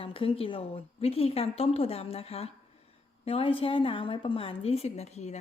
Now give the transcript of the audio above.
ำครึ่งกิโล วิธีการต้มถั่วดำนะคะ แม่อ้อยแช่น้ำไว้ประมาณ 20 นาทีนะ